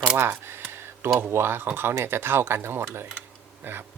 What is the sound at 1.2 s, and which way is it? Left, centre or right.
Speech, right.